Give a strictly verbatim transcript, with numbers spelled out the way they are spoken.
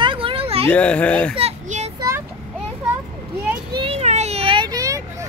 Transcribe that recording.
ये है। ये सब ये सब ये। ये।